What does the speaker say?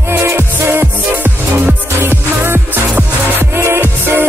Faces. Must be the mind over faces.